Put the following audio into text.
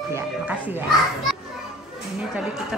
Ya, makasih ya. Ini tadi kita